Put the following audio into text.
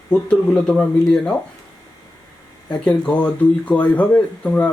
উত্তরগুলো তোমরা মিলিয়ে নাও। 1-এর ঘ, 2 ক, এভাবে তোমরা।